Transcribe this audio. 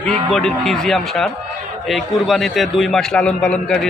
Big বডির Friesian সার। এই কুরবানিতে 2 মাস লালন পালনকারী।